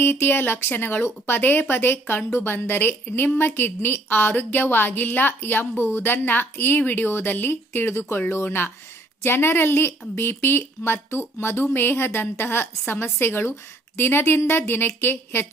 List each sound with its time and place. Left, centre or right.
0.0 s a woman's voice: left